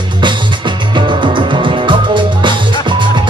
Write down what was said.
(no speech)